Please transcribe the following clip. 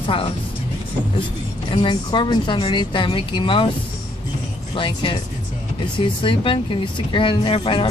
House. And then Corbin's underneath that Mickey Mouse blanket. Is he sleeping? Can you stick your head in there if I don't?